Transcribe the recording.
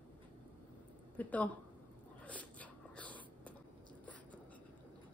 Pito.